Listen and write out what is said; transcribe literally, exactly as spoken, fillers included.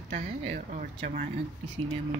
है और चबाए किसी ने मुँह।